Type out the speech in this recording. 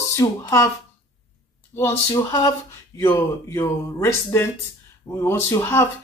Once you have your resident, once you have.